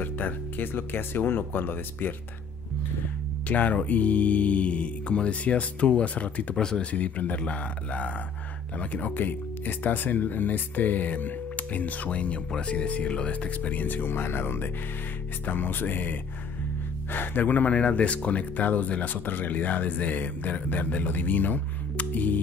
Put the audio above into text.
Despertar? ¿Qué es lo que hace uno cuando despierta? Claro, y como decías tú hace ratito, por eso decidí prender la máquina. Ok, estás en este ensueño, por así decirlo, de esta experiencia humana donde estamos de alguna manera desconectados de las otras realidades, de lo divino. Y